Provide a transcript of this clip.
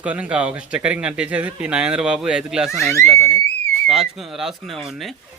ఇంకా ఒక stickering అంటించేసి P Nagendra Babu 8th class 9th class అని రాసుకునేవాడిని.